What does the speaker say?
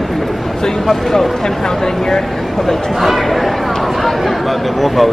So you probably take out 10 pounds out of here, probably like 2 pounds. But the